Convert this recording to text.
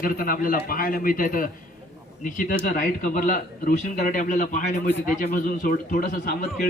करताना आपल्याला पाहायला मिळत आहेत. निश्चितच राईट कव्हरला रोशन कराटे आपल्याला पाहायला मिळतो. त्याच्यापासून थोडासा सावध खेळ.